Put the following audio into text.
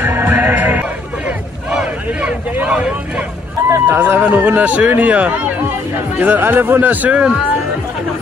Das ist einfach nur wunderschön hier. Ihr seid alle wunderschön.